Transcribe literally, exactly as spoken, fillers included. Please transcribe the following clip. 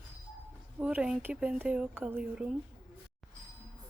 Bu rengi bende yok, alıyorum.